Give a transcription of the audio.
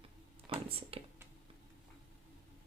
One second.